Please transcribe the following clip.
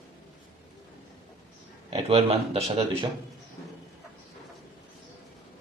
A2 এর মান 10,200।